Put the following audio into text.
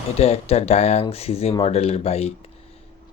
এটা একটা ডায়াং সিজি মডেলের বাইক।